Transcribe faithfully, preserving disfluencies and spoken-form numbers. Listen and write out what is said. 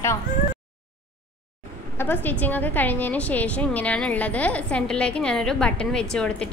കേട്ടോ. അപ്പോൾ സ്റ്റിച്ചിങ് ഒക്കെ കഴിഞ്ഞതിന് ശേഷം ഇങ്ങനെയാണ് ഉള്ളത്. സെൻറ്ററിലേക്ക് ഞാനൊരു ബട്ടൺ വെച്ച് കൊടുത്തിട്ടുണ്ട്.